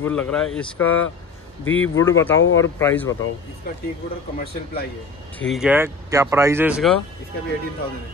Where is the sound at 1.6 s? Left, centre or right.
Left.